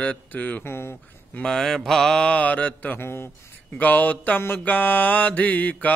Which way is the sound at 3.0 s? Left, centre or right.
Left.